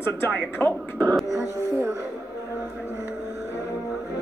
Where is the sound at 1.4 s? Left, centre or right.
Left.